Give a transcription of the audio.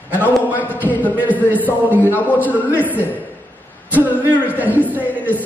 And I want Mike the Kid to minister this song to you, and I want you to listen to the lyrics that he's saying in this.